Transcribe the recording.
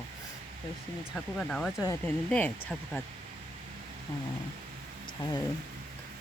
열심히 자구가 나와줘야 되는데 자구가 잘.